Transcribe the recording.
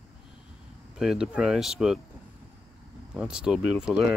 Paid the price, but that's still beautiful there.